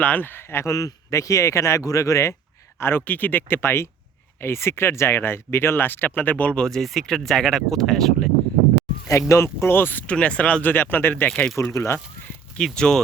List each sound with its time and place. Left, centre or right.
0.0 s speech: left
0.7 s speech: left
2.7 s speech: left; by 8.3 s centre
9.3 s speech: left
10.1 s speech: centre
11.3 s speech: centre
11.7 s speech: left
12.5 s speech: centre